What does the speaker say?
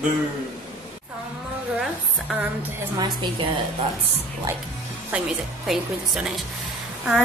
Found Margaret, and here's my speaker that's like playing music, playing Queens of Stone Age. And